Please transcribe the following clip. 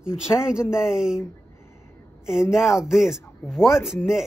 You changed the name, and now this. What's next?